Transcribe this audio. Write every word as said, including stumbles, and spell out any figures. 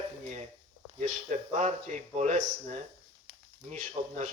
Pewnie jeszcze bardziej bolesne niż obnażenie.